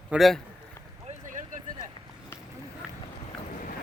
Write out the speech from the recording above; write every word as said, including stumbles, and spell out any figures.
ನೋಡಿ.